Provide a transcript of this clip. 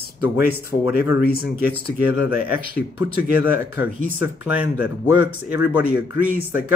The West, for whatever reason, gets together. They actually put together a cohesive plan that works. Everybody agrees. They go.